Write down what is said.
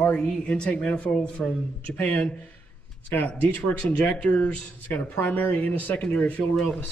RE intake manifold from Japan. It's got DeatschWerks injectors. It's got a primary and a secondary fuel rail.